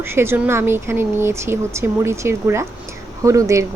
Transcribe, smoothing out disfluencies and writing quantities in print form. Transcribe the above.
সেজন্য আমি এখানে নিয়েছি হচ্ছে মরিচের গুঁড়া, হলুদের।